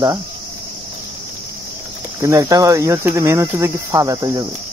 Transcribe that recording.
কিন্তু একটা ইয়ে হচ্ছে যে মেন হচ্ছে যে কি ফা ব্যথা হয়ে যাবে।